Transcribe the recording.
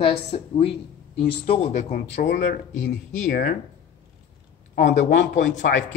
We install the controller in here on the 1.5